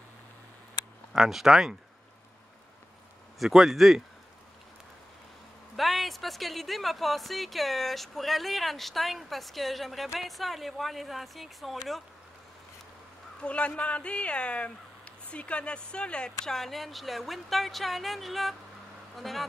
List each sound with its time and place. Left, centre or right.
1.1 s speech: centre
3.3 s speech: centre
5.8 s speech: centre
13.4 s speech: centre